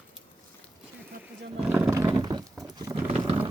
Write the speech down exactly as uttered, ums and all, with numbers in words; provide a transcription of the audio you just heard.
Şöyle patlıcanları.